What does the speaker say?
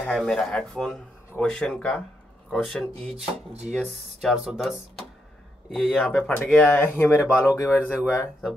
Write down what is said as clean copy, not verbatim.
है मेरा headphone question का, question each GS 410। ये यहाँ पे फट गया है, ये मेरे बालों की वजह से हुआ है सब।